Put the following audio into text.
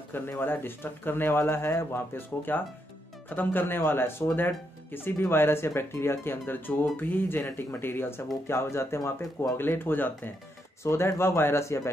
करने वाला है, डिस्ट्रक्ट करने वाला है, वहाँ पे उसको क्या खत्म करने वाला है। सो that किसी भी वायरस या बैक्टीरिया के अंदर जो भी जेनेटिक मटेरियल्स है वो क्या हो जाते हैं, वहाँ पे कोआगुलेट हो जाते हैं। सो that वह वायरस या